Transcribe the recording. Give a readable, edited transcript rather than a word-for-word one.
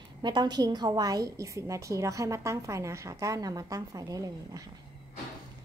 ไม่ต้องทิ้งเขาไว้อีก 10 นาทีแล้วค่อยมาตั้งไฟนะคะ ก็นำมาตั้งไฟได้เลยนะคะ